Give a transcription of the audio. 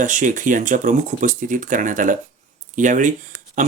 शेख यांच्या प्रमुख उपस्थितीत करण्यात आलं. यावेळी.